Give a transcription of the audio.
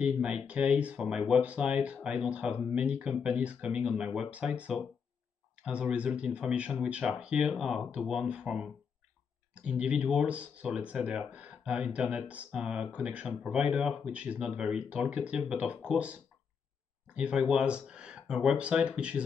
In my case, for my website, I don't have many companies coming on my website. So as a result, information which are here are the one from individuals. So let's say their internet connection provider, which is not very talkative. But of course, if I was a website which is